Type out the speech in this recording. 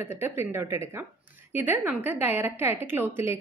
എടുത്തിട്ട് print out എടുക്കാം. ഇത് നമുക്ക് ഡയറക്റ്റായിട്ട് ക്ലോത്തിലേക്ക്